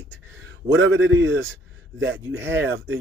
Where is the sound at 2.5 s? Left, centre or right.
Right.